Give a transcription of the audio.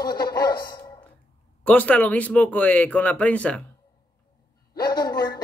With the press. Costa lo mismo con la prensa. Let them.